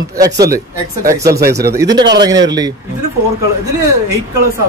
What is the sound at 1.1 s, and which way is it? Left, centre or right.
A man's voice, centre.